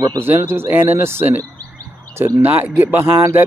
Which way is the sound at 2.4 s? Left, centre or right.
Right.